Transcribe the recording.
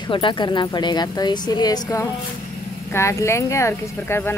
छोटा करना पड़ेगा, तो इसीलिए इसको काट लेंगे। और किस प्रकार बना।